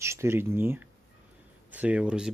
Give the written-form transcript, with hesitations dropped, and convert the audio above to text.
4 дні. Це я його розібрав.